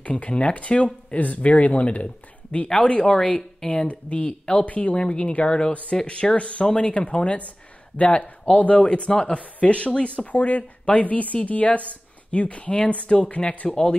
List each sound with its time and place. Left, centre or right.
0.0 s a woman's voice: left
10.3 s a woman's voice: left
13.7 s speech: centre